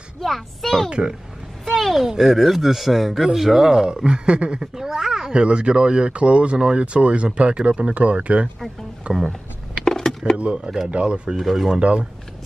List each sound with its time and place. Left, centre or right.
0.2 s speech: centre
0.8 s speech: right
1.7 s a sound: centre
2.1 s speech: centre; by 4.6 s right
4.7 s cat: centre
5.3 s speech: right
9.8 s a sound: centre
10.3 s speech: right
11.3 s speech: centre